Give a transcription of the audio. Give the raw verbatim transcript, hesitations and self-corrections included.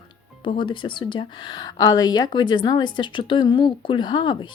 Погодився суддя. Але як ви дізналися, що той мул кульгавий?